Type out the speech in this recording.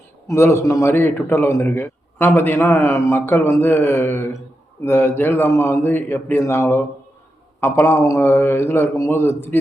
முதல்ல சொன்ன மாதிரி ட்விட்டரில் வந்திருக்கு. ஆனால் பார்த்தீங்கன்னா மக்கள் வந்து இந்த ஜெயலலிதா அம்மா வந்து எப்படி இருந்தாங்களோ அப்போல்லாம் அவங்க இதில் இருக்கும்போது திடீர்.